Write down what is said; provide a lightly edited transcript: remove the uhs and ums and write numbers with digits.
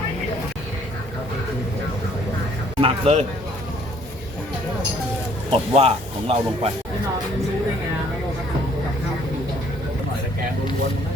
หนักเลย อดว่าของเราลงไป หน่อยละแกงล้วนๆนะ